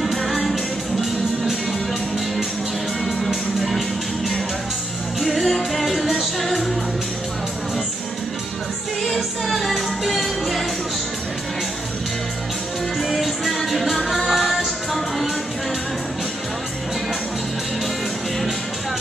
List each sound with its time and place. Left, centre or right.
0.0 s music: centre
5.2 s music: centre
9.0 s music: centre
13.1 s music: centre